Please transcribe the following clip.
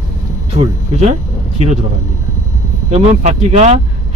둘, 그죠? 뒤로 들어갑니다. 그러면 바퀴가